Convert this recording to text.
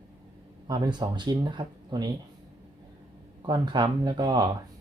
มาเป็น 2 ชิ้นนะครับ ตัวนี้ ก้อนค้ำแล้วก็